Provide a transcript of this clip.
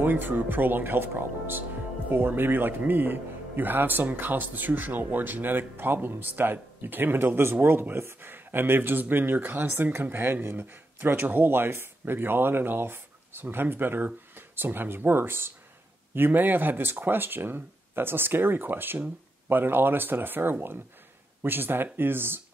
Going through prolonged health problems, or maybe like me, you have some constitutional or genetic problems that you came into this world with, and they've just been your constant companion throughout your whole life, maybe on and off, sometimes better, sometimes worse. You may have had this question that's a scary question, but an honest and a fair one, which is that, is